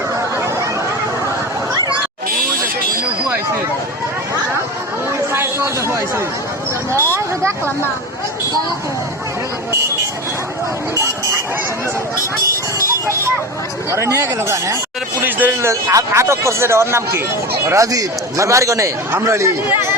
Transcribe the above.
দেখলাম না। নিয়ে গেল। পুলিশ ধরে আটক করছে, ওর নাম কি? রাজীব। ওর বাড়ি কোনে? আমরালি।